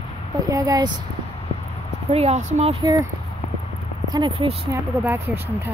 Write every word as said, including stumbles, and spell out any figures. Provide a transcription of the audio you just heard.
But yeah, guys, pretty awesome out here. Kind of creeps me out to go back here sometimes.